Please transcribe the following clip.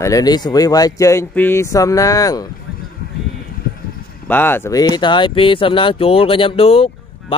ឥឡូវនេះសវីវាយចេញពីសំណាង បាទ សវីទៅហើយពីសំណាង ចូលកញ្ញាំឌូក។